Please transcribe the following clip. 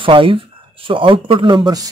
5. So output number